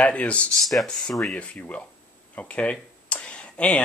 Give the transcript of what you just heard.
That is step 3, if you will. Okay? And